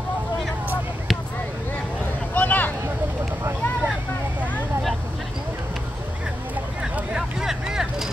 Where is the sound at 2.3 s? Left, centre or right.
Left.